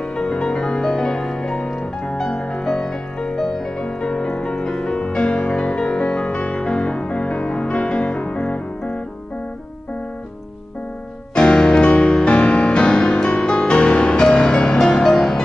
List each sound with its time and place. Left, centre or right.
0.0 s music: centre
2.2 s music: left
2.6 s music: centre
11.3 s music: centre